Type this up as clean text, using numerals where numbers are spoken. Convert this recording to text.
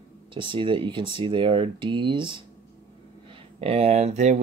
To see that you can see they are D's. And then